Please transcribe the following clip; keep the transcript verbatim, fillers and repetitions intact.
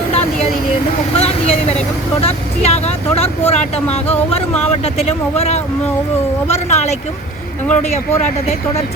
மூன்றாம் தேதியிலிருந்து முப்பதாம் தேதி வரைக்கும் தொடர்ச்சியாக தொடர் போராட்டமாக ஒவ்வொரு மாவட்டத்திலும் ஒவ்வொரு ஒவ்வொரு நாளைக்கும் எங்களுடைய போராட்டத்தை தொடர்ச்சி.